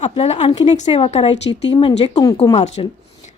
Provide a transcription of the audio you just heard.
आपल्याला आणखीन एक सेवा करायची, ती म्हणजे कुंकुमार्चन.